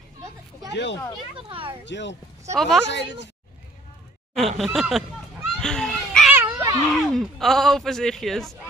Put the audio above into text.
Jill. Jill. Oh, wat? Oh, voorzichtjes.